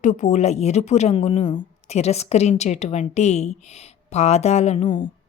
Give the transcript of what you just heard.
పూల ఎరుపు రంగును తిరస్కరించేటువంటి పాదాలను.